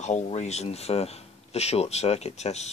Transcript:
Whole reason for the short circuit test.